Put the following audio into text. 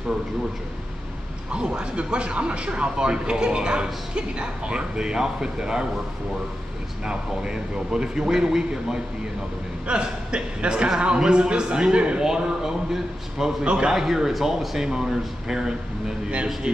Georgia? Oh, that's a good question. I'm not sure how far. It can't be that far. The outfit that I work for is now called Anvil, but if you wait a week, it might be another name. That's kind of how it was this side. Mueller Water owned it, supposedly. Okay. But I hear it's all the same owners, parent, and then you just do